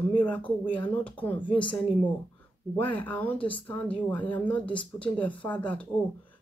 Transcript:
Miracle, we are not convinced anymore. Why? I understand you, and I'm not disputing the fact that, oh,